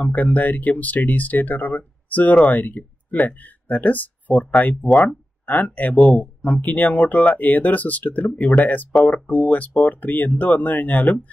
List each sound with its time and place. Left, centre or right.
0.0 s speech: left
5.0 s a sound: left
5.8 s speech: left